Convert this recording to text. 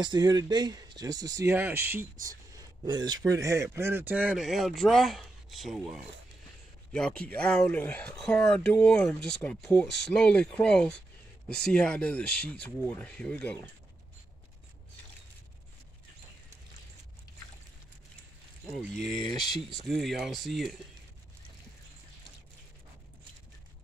Here today just to see how it sheets. It's pretty had plenty of time to air dry. So y'all keep your eye on the car door. I'm just gonna pour it slowly across to see how does it sheets water. Here we go. Oh yeah, sheets good. Y'all see it.